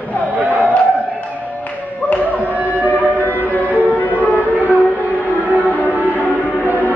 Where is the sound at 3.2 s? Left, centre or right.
Left.